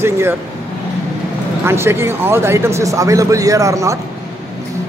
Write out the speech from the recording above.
Here and checking all the items is available here or not.